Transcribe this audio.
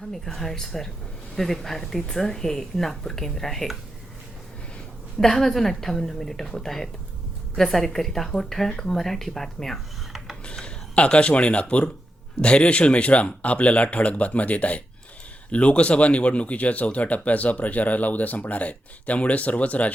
मेगाहर्ट्सवर विविध भारतीचं हे नागपूर केंद्र आहे. 10 वाजून 58 मिनिटं होत आहेत. प्रसारित करीत आहोत ठळक मराठी बातम्या. आकाशवाणी नागपूर, धैर्यशील मेश्राम आपल्याला ठळक बातम्या देत आहे. लोकसभा निवडणुकीच्या चौथ्या टप्प्याचा प्रचाराला उद्या संपणार आहे. त्यामुळे सर्वच राजकीय.